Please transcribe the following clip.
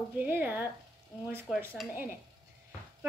Open it up and we'll squirt some in it.